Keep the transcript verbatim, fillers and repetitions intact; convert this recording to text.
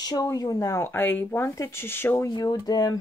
Show you now. I wanted to show you the